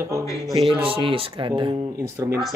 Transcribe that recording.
PLC SCADA. Kung instrument.